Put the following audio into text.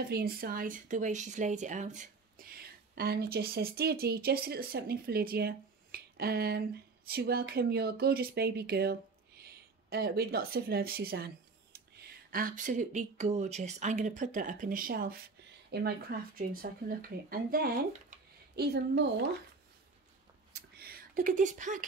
Lovely inside, the way she's laid it out. And it just says, Dear Dee, just a little something for Lydia, to welcome your gorgeous baby girl, with lots of love, Suzanne. Absolutely gorgeous. I'm going to put that up in the shelf in my craft room so I can look at it. And then, even more, look at this package.